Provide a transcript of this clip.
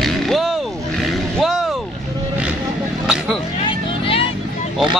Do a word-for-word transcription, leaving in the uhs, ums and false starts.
Wow! Wow!